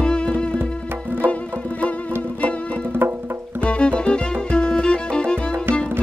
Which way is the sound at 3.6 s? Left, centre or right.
Left.